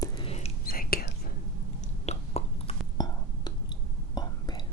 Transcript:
8, 9, 10, 11.